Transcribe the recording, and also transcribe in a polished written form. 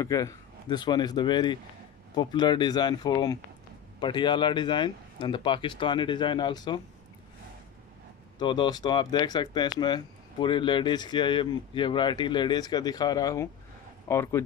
Okay, this one is the very popular design from Patiala design and the Pakistani design also. तो दोस्तों आप देख सकते हैं इसमें पूरी लेडीज़ की ये वैरायटी लेडीज़ का दिखा रहा हूँ और कुछ।